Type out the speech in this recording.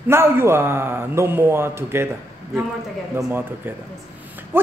Now you are no more together. No more together. No more together. Yes. What